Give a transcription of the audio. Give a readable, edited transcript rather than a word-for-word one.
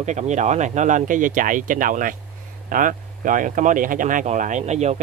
Cái cọng dây đỏ này nó lên cái dây chạy trên đầu này. Đó, rồi cái mối điện 220 còn lại nó vô cái.